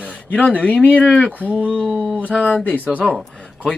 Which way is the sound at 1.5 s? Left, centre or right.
Centre.